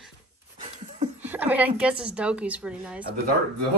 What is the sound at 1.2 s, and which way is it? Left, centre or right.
A woman's voice, centre.